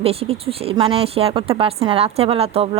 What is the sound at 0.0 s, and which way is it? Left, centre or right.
Speech, right.